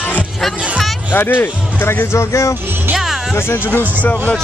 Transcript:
Have a good time? I did. Can I get you on camera? Yeah. Just introduce yourself. Let